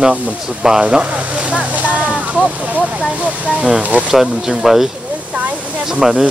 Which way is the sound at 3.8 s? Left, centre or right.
Right.